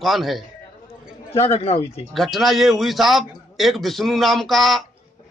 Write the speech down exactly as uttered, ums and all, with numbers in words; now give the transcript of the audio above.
दुकान है। क्या घटना हुई थी? घटना ये हुई साहब, एक विष्णु नाम का।